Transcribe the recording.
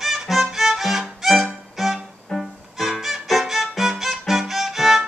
(no speech)